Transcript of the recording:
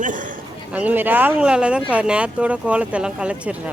அந்தமாரி ஆளுங்களால தான் நேரத்தோட கோலத்தெல்லாம் கலைச்சிடுறாங்க.